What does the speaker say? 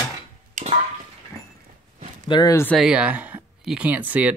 There is a, you can't see it.